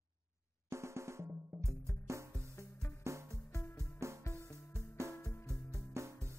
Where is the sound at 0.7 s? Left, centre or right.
Right.